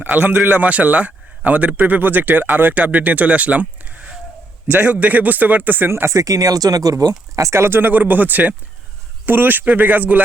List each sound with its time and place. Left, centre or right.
0.0 s speech: right